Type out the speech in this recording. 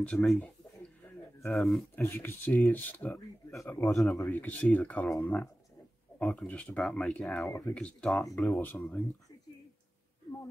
To me, as you can see, it's well, I don't know whether you can see the colour on that. I can just about make it out. I think it's dark blue or something.